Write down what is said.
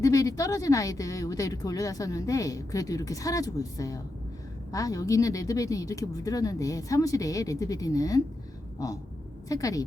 레드베리 떨어진 아이들 여기다 이렇게 올려놨었는데 그래도 이렇게 살아주고 있어요. 아, 여기 있는 레드베리는 이렇게 물들었는데 사무실에 레드베리는 색깔이.